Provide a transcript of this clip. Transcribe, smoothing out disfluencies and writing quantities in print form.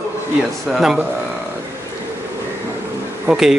Yes. Number. Okay.